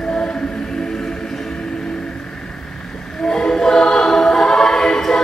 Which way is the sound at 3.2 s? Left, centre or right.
Centre.